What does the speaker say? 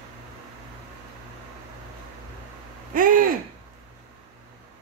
Mm.